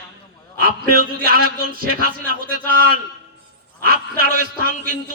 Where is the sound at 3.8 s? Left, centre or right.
Right.